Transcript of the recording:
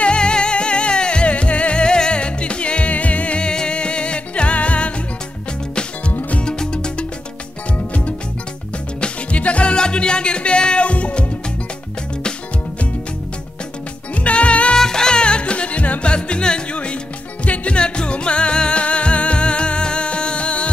Di ñeetaan ki jiital alalu àdduna ngir beew, ndax àdduna dina bas, dina njuuy te dina tuuma.